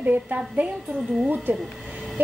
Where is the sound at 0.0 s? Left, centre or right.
Right.